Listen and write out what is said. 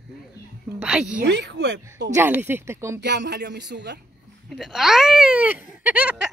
Vaya. Uy, juepo. Ya le hiciste, compa. Ya me salió mi sugar. ¡Ay!